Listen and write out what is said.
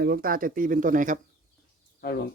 หลวงตาจะตีเป็นตัวไหนครับ ถ้าหลวง